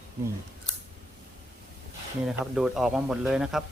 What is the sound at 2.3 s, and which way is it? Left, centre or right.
Speech, centre.